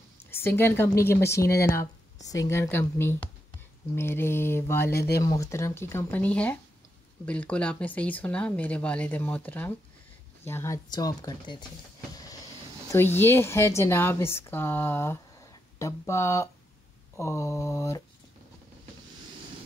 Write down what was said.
Singer company की machine है जनाब। सिंगर कंपनी मेरे वालिद मोहतरम की कंपनी है। बिल्कुल आपने सही सुना, मेरे वालिद मोहतरम यहाँ जॉब करते थे। तो ये है जनाब इसका डब्बा और।